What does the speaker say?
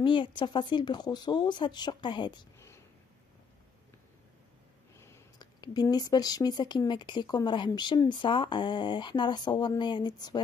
التفاصيل بخصوص هاد الشقة هذه. بالنسبة للشميسه كما قلت لكم راه مشمسه، حنا راه صورنا يعني التصوير.